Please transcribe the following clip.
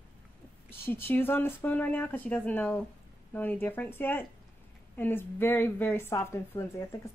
She chews on the spoon right now because she doesn't know any difference yet. And it's very, very soft and flimsy. I think it's